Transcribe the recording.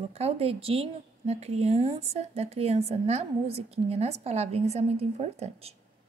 Colocar o dedinho na criança, da criança na musiquinha, nas palavrinhas é muito importante.